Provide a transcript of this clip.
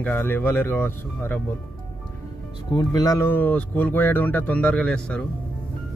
ఇంకా లేవలేరు కావచ్చు అరబ్బోలు. స్కూల్ పిల్లలు స్కూల్కి పోయేది ఉంటే తొందరగా లేస్తారు.